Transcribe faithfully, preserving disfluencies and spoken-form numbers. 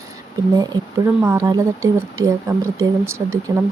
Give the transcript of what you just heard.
പിന്നെ എപ്പോഴും മാറാല തട്ടി വൃത്തിയാക്കാൻ പ്രത്യേകം ശ്രദ്ധിക്കണം.